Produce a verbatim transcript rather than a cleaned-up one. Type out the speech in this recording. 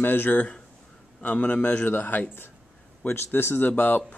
Measure, I'm gonna measure the height, which this is about.